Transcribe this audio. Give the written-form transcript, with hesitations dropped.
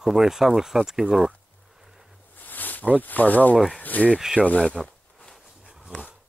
Мои самые сладкие груши. Вот, пожалуй, и все на этом.